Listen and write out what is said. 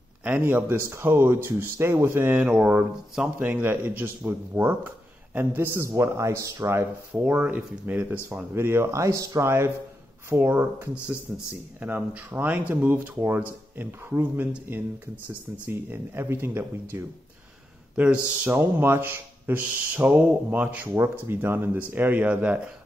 any of this code to stay within or something that it just would work. And this is what I strive for. If you've made it this far in the video, I strive for consistency, and I'm trying to move towards improvement in consistency in everything that we do. There's so much work to be done in this area that